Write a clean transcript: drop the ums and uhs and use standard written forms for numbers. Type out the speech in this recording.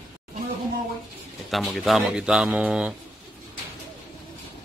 Estamos, aquí estamos, aquí estamos.